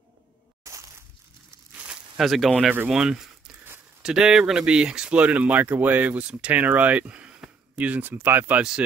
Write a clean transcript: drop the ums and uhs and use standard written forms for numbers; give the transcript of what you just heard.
How's it going, everyone? Today we're going to be exploding a microwave with some tannerite using some 5.56.